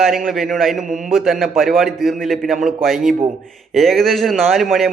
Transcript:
കാര്യങ്ങൾ വരുന്നുണ്ട്. അതിന് മുമ്പ് തന്നെ പരിപാടി തീർന്നില്ല പിന്നെ നമ്മൾ കുഴങ്ങി പോകും. ഏകദേശം 4 മണിയാകുമ്പോൾ.